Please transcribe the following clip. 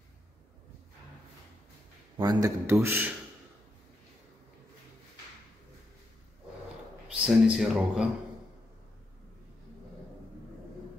وعندك الدوش sanitaire روكا.